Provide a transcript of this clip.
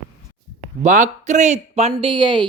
பக்ரீத் பண்டிகை.